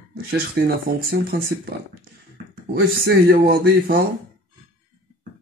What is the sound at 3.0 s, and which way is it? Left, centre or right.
Speech, right.